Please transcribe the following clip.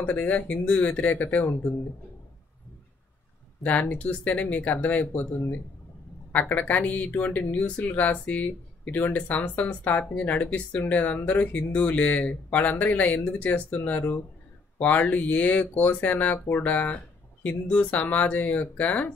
అంతటిగా హిందూ వ్యతిరేకతే ఉంటుంది. దాన్ని చూస్తేనే మీకు అర్థమైపోతుంది అక్కడ. కానీ ఇటువంటి న్యూస్లు రాసి ఇటువంటి సంస్థలను స్థాపించి నడిపిస్తుండేది అందరూ హిందువులే. వాళ్ళందరూ ఇలా ఎందుకు చేస్తున్నారు? వాళ్ళు ఏ కోసైనా కూడా హిందూ సమాజం యొక్క